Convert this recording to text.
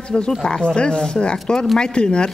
Ați văzut astăzi, actor mai tânăr.